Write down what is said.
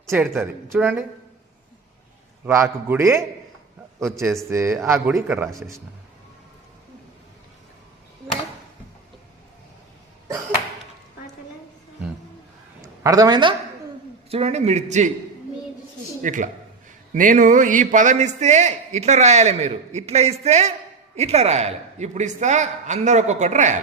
చేరుతుంది. చూడండి, రాకు గుడి వచ్చేస్తే ఆ గుడి ఇక్కడ రాసేసిన. అర్థమైందా? చూడండి, మిర్చి ఇట్లా. నేను ఈ పదం ఇస్తే ఇట్లా రాయాలి, మీరు ఇట్లా ఇస్తే ఇట్లా రాయాలి. ఇప్పుడు ఇస్తా, అందరు ఒక్కొక్కటి రాయాలి.